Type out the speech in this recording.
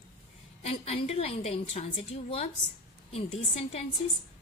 And underline the intransitive verbs in these sentences.